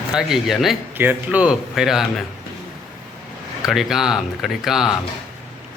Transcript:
થાકી ગયા નહીં? કેટલું ફર્યા અમે, ઘડી કામ ને ઘડી કામ.